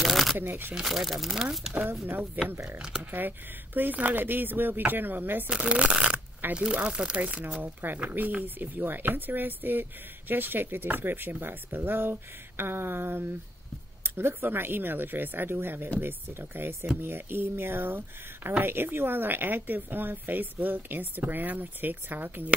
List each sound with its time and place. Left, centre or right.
0.0 s shuffling cards: centre
0.4 s speech: right
0.7 s speech: centre
1.7 s speech: right
2.5 s speech: right
2.8 s speech: centre
3.1 s speech: right
5.5 s speech: centre